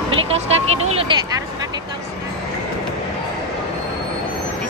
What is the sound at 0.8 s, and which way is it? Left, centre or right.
Speech, centre.